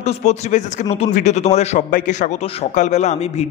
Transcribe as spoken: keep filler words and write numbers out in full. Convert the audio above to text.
To sports revise, আজকের নতুন ভিডিওতে তোমাদের সবাইকে স্বাগত। সকালবেলা আমি।